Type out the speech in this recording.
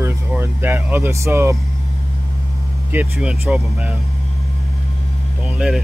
Or that other sub get you in trouble, man. Don't let it.